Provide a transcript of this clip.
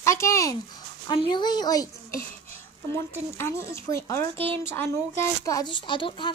Again, I'm really like, I'm wondering, I need to play other games, I know guys, but I don't have.